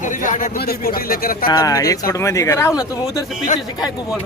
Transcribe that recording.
हाँ, एक्सपोर्ट मध्ये करा. आओ ना तुम उधर से, पीछे से काय को बोल.